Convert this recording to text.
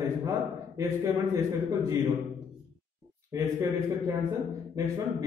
Or a square minus a square equal 0. A square a square cancel. Next one.